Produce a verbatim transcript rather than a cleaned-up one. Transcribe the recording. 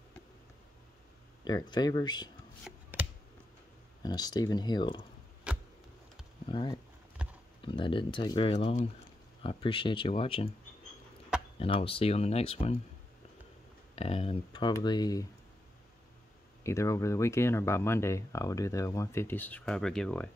Derrick Favors, and a Stephen Hill. All right, that didn't take very long. I appreciate you watching, and I will see you on the next one. And probably either over the weekend or by Monday, I will do the one fifty subscriber giveaway.